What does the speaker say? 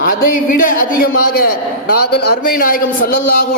அதை விட அதிகமாக நாங்கள் அருமை நாயகம் ஸல்லல்லாஹு